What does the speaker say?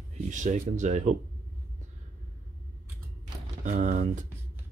A few seconds, I hope. And